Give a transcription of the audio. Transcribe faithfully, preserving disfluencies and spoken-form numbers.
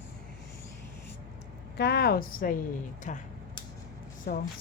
เก้าสี่ค่ะ สอง